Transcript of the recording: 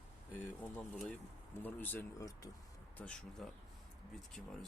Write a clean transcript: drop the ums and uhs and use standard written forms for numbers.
Ondan dolayı bunların üzerini örttüm. Hatta şurada bitki var.